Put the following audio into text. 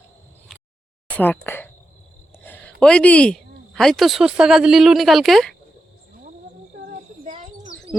শাক ওই দি হাই তো সর্ষা গাছ লিলুনি কালকে।